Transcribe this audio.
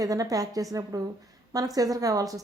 ఏదైనా ప్యాక్ చేసినప్పుడు మనకు సిజర్ కావాల్సి వస్తుంది.